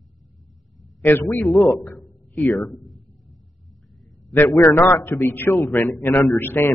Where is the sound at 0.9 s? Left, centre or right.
Left.